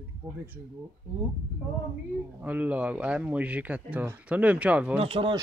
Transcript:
Ova vek so. Allah, ay mujika to. To num çav.